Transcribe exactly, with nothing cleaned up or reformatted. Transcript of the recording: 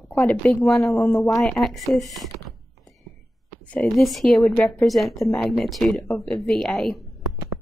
Quite a big one along the y-axis. So this here would represent the magnitude of V A.